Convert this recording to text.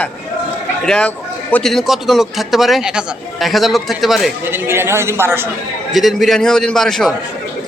এটা প্রতিদিন কতজন লোক থাকতে পারে? 1000। 1000 লোক থাকতে পারে। যেদিন বিরিয়ানি হয় ওইদিন 1200। যেদিন বিরিয়ানি হয় ওই দিন 1200।